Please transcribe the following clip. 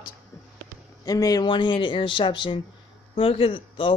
And made a one-handed interception. Look at the